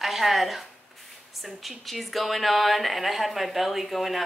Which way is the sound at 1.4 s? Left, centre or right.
Centre.